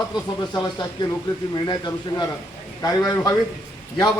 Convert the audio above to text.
पात्र सदस्याला शासकीय नोकरी मिळण्याच्या अनुषंगानं कार्यवाही व्हावी. या.